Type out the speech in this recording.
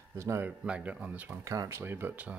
There's no magnet on this one currently, but